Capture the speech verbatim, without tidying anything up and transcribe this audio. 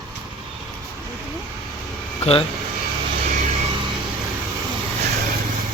काय?